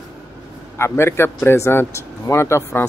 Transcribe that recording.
America présente Monata franc.